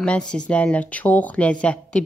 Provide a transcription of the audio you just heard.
Mən sizlərlə çox ləzzətli.